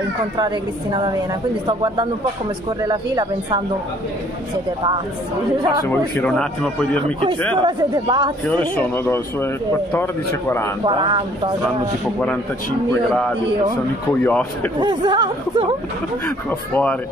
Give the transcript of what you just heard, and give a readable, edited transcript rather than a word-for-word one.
Incontrare Cristina D'Avena, quindi sto guardando un po' come scorre la fila pensando siete pazzi. Ma se vuoi uscire un attimo e poi dirmi chi c'era. Siete pazzi. Che ore sono? Sono le 14:40. 40, saranno tipo 45 gradi, sono i coyote. Esatto. Qua fuori.